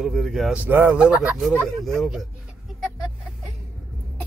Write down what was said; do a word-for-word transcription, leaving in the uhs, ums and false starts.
Little bit of gas. No, a little bit, little bit, little bit.